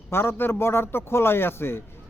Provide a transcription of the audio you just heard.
ভারতের বর্ডার তো খোলাই আছে।